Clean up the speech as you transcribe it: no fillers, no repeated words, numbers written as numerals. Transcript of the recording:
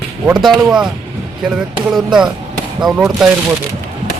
ಹೊಡೆದಾಳುವ ಕೆಲ ವ್ಯಕ್ತಿಗಳನ್ನು ನಾವು ನೋಡ್ತಾ ಇರ್ಬೋದು.